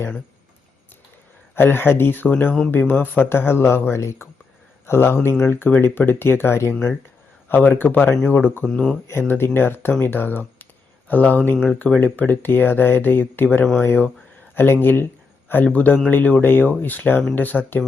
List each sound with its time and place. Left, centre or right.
1.5 s a man's voice: left